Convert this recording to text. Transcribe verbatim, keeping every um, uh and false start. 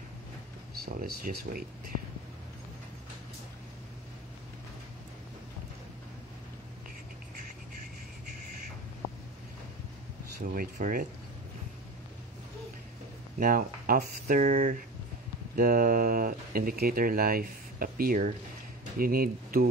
So let's just wait. So wait for it. Now after the indicator light appear, you need to